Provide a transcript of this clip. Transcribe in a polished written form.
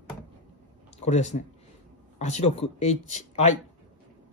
これですね。86HI。